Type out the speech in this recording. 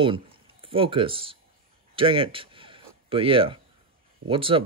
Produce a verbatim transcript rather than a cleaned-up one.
Focus. Dang it. But yeah, what's up?